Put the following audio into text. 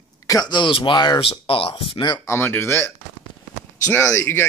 Cut those wires off. Now, I'm going to do that. So now that you got